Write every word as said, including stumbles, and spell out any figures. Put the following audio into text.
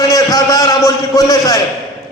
खासदार अमोलजी कोल्हे साहेब.